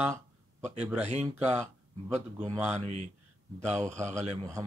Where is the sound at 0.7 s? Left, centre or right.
Centre.